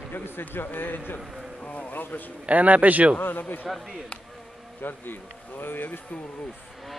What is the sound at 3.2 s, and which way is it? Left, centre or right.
Speech, left.